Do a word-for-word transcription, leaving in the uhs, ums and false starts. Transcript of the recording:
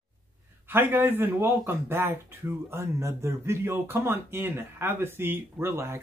Hi guys, and welcome back to another video. Come on in, have a seat, relax.